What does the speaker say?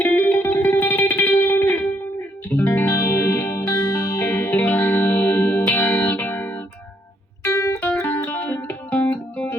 (no speech)